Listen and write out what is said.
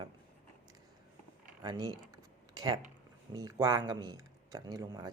อันนี้แคบมีกว้างก็มีจากนี้ลงมา